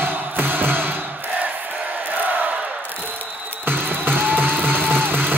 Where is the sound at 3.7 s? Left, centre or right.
Right.